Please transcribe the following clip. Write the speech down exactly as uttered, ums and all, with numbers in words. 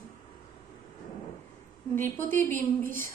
Nripati Bimbisara.